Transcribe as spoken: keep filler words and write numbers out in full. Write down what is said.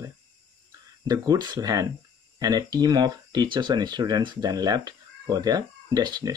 The goods van and a team of teachers and students then left for their destination.